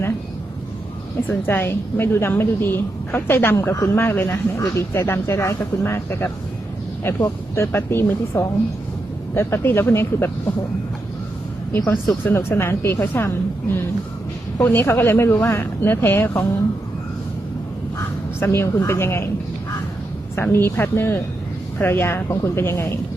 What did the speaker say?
นะ ไม่สนใจไม่ดูดำไม่ดูดี เขาใจดำกับคุณมากเลยนะเนี่ยดูดิใจดำใจร้ายกับคุณมากแต่กับ ไอ้พวก third party มือที่สอง third party แล้วพวกนี้คือแบบโอ้โห มีความสุขสนุกสนานปีเขาช่ำพวกนี้เขาก็เลยไม่รู้ว่าเนื้อแท้ของ สามีของคุณเป็นยังไง สามี partner ภรรยาของคุณเป็นยังไง